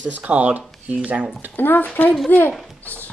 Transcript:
This card, he's out. And I've played this.